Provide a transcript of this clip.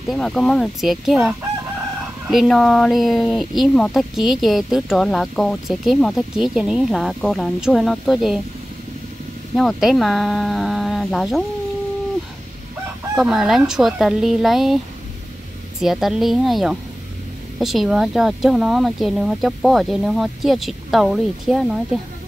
Thế mà có món được chia kia đi nó đi ít mò ta ký về tứ trọ là cô chia ký mò ta ký về ní là cô làm chui nó tôi về nhau thế mà là giống có mà lấy chua ta li lấy chia ta li này rồi cái gì mà cho nó chỉ nữa họ cho bỏ chỉ nữa họ chia chỉ tàu đi thia nói kia.